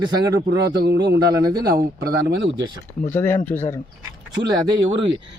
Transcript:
సంఘటన పునరావృతం కూడా ఉండాలనేది నా ప్రధానమైన ఉద్దేశం. మృతదేహాన్ని చూశారు? చూడలే. అదే ఎవరు.